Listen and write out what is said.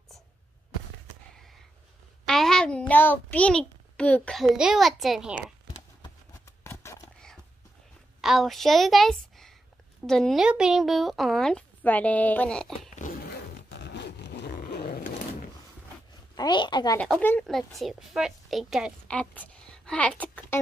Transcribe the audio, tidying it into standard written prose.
I have no Beanie Boo clue what's in here. I will show you guys the new Beanie Boo on Friday. Open it. Alright, I got it open. Let's see. First, it guys at I have to.